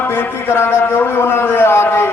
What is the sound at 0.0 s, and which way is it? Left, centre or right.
Speech, left.